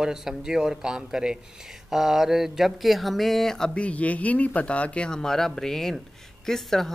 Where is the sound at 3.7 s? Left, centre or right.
Left.